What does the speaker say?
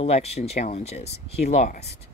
Election challenges. He lost.